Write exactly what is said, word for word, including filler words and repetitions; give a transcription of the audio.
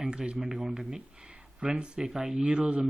ఎంకరేజ్మెంట్గా ఉంటుంది ఫ్రెండ్స్. ఇక ఈరోజు.